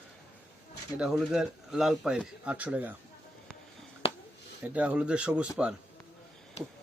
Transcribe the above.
এটা হলুদের লাল পায়ের 800 টাকা। এটা হলুদের সবুজ পার।